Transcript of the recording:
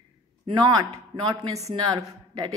Knot, knot means nerve, that